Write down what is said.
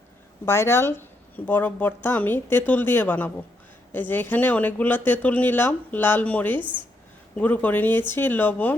Viral বরফ ভর্তা আমি তেঁতুল দিয়ে বানাবো। এই যে এখানে অনেকগুলো তেঁতুল নিলাম, লাল মরিচ গুঁড়ো করে নিয়েছি, লবণ।